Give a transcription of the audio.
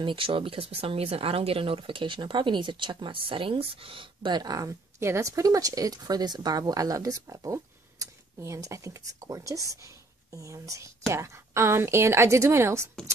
Make sure, because for some reason I don't get a notification. I probably need to check my settings, but yeah, that's pretty much it for this Bible. I love this Bible, and I think it's gorgeous. And yeah, and I did do my nails.